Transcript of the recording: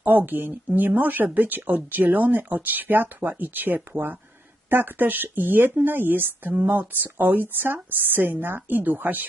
Ogień nie może być oddzielony od światła i ciepła, tak też jedna jest moc Ojca, Syna i Ducha Świętego.